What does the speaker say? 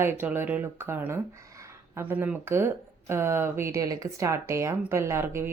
ആയിട്ടുള്ളൊരു ലുക്കാണ്. അപ്പം നമുക്ക് വീഡിയോയിലേക്ക് സ്റ്റാർട്ട് ചെയ്യാം. അപ്പോൾ എല്ലാവർക്കും.